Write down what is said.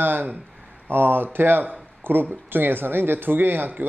대학 그룹 중에서는 이제 두 개의 학교가.